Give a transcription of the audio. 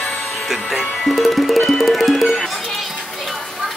ตื่นเต้น